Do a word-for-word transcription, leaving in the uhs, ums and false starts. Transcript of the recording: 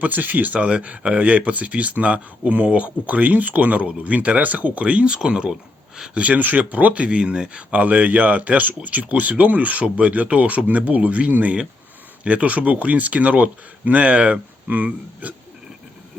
Пацифіст, але е, я є пацифіст на умовах українського народу, в інтересах українського народу. Звичайно, що я проти війни, але я теж чітко усвідомлюю, щоб для того, щоб не було війни, для того, щоб український народ не м,